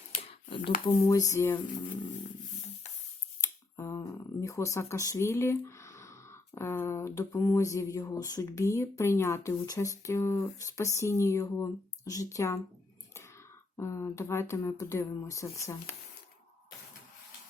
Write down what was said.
Допомозі Міхо Саакашвілі, допомозі в його судьбі, прийняти участь в спасінні його життя. Давайте ми подивимося це.